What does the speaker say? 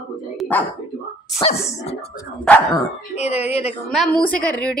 ये देखो, ये देखो, मैं मुंह से कर रही हूँ।